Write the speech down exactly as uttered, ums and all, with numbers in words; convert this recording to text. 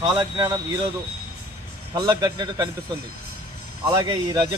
కాలజ్ఞానం ఈరోజు కళ్ళకు కట్టినట్టు కనిపిస్తుంది. అలాగే ఈ రజ.